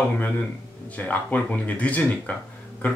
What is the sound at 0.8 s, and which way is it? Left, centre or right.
Speech, centre.